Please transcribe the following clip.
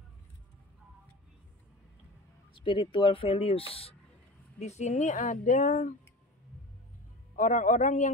Spiritual values. Di sini ada orang-orang yang